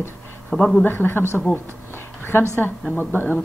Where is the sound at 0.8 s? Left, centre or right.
Left.